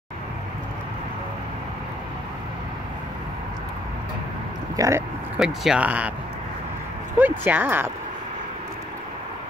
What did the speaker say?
You got it? Good job. Good job.